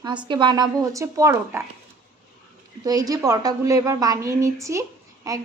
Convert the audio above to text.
আজকে বানাবো হচ্ছে পরোটা। তো এই যে পরোটাগুলো এবার বানিয়ে নিচ্ছি।